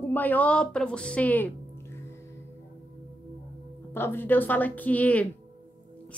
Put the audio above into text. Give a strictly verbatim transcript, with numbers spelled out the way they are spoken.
Maior para você. A palavra de Deus fala que